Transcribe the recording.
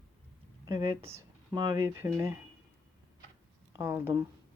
Evet, mavi ipimi aldım.